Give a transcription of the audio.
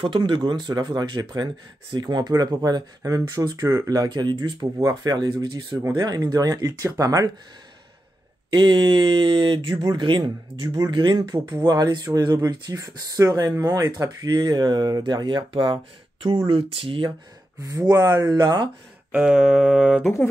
Fantôme de Gaunt, ceux-là, faudra que je les prenne. C'est qu'on un peu à peu près la même chose que la Calidus pour pouvoir faire les objectifs secondaires. Et mine de rien, ils tirent pas mal. Et du bull green. Du bull green pour pouvoir aller sur les objectifs sereinement et être appuyé derrière par tout le tir. Voilà. Donc on